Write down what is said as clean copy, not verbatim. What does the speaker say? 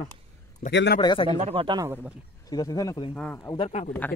धकेल देना पड़ेगा साइकिल को। डंडा को हटाना होगा बस। सीधा सीधा ना कूदेंगे। हाँ उधर कहाँ कूदेंगे?